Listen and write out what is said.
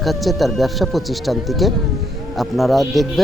দেখাচ্ছে তার ব্যবসা প্রতিষ্ঠান থেকে, আপনারা দেখবেন।